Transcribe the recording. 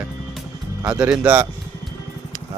ಆದ್ದರಿಂದ.